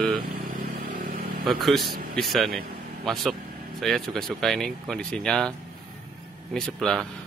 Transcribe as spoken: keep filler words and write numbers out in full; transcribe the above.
Bagus bisa nih masuk. Saya juga suka ini kondisinya. Ini sebelah.